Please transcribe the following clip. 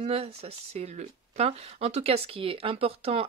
Ça c'est le pain. En tout cas, ce qui est important